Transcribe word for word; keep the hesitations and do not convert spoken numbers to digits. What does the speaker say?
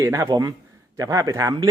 นะครับผมจะพาไปถาม